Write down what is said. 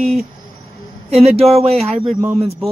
In the doorway, Hybrid Moments.